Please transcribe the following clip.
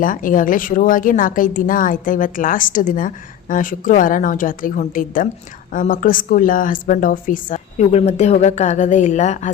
ಈಗಾಗಲೇ ಶುರುವಾಗಿ 4-5 ದಿನ ಆಯ್ತಾ. ಇವತ್ತು ಲಾಸ್ಟ್ ದಿನ, ಶುಕ್ರವಾರ ನಾವು ಜಾತ್ರೆಗೆ ಹೊಂಟಿದ್ದ. ಮಕ್ಕಳ ಸ್ಕೂಲ, ಹಸ್ಬೆಂಡ್ ಆಫೀಸ, ಇವುಗಳ ಮಧ್ಯೆ ಹೋಗೋಕ್ಕಾಗೋದೇ ಇಲ್ಲ.